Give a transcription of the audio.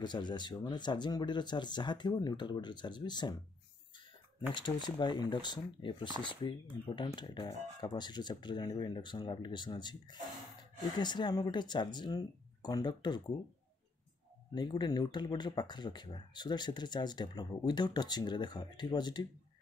Charge ଆସିବ। ମାନେ charging ବଡ଼ିର ଚାର୍ଜ ଯାହା ଥିବ, ନ୍ୟୁଟ୍ରାଲ୍ ବଡ଼ିର ଚାର୍ଜ ବି ସେମ୍। ନେକ୍ସଟ ହେଉଛି ବାଇ ଇଣ୍ଡକ୍ସନ୍। ଏ ପ୍ରୋସେସ୍ ବି ଇମ୍ପୋର୍ଟାଣ୍ଟ। ଏଇଟା କାପାସିଟର ଚାପ୍ଟର ଜାଣିବ, ଇଣ୍ଡକ୍ସନ୍ର ଆପ୍ଲିକେସନ୍ ଅଛି। ଏ କେସ୍ରେ ଆମେ ଗୋଟେ ଚାର୍ଜିଂ କଣ୍ଡକ୍ଟରକୁ ନେଇକି ଗୋଟେ ନ୍ୟୁଟ୍ରାଲ୍ ବଡ଼ିର ପାଖରେ ରଖିବା, ସୋ that ସେଥିରେ ଚାର୍ଜ ଡେଭଲପ୍ ହେବ ୱିଦାଉଟ୍ ଟଚିଂରେ। ଦେଖ, ଏଠି ପଜିଟିଭ୍।